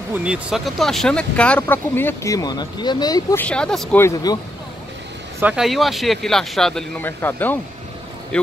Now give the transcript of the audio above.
Bonito, só que eu tô achando é caro pra comer aqui, mano. Aqui é meio puxado as coisas, viu? Só que aí eu achei aquele achado ali no Mercadão. Eu